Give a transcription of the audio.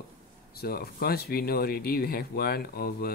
So of course we know already we have 1 over